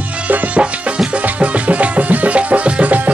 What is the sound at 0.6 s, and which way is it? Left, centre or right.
Music, right.